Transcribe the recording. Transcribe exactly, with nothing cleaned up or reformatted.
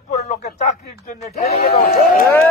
লোকের চাকরির জন্য।